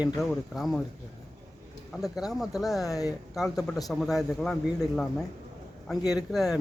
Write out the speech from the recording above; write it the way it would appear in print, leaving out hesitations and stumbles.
என்ற ஒரு கிராமம் இருக்கிறது. அந்த கிராமத்தில் தாழ்த்தப்பட்ட சமுதாயத்துக்கெல்லாம் வீடு இல்லாமல் அங்கே இருக்கிற.